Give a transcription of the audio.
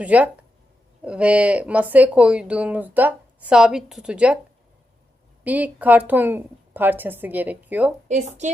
Tutacak ve masaya koyduğumuzda sabit tutacak bir karton parçası gerekiyor. Eski.